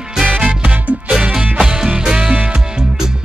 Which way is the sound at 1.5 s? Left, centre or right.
Right.